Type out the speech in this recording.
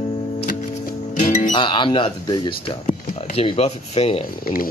I'm not the biggest Jimmy Buffett fan in the